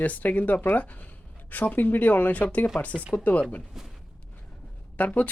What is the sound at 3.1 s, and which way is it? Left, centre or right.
Speech, left.